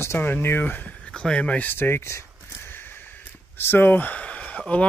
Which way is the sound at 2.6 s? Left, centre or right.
Left.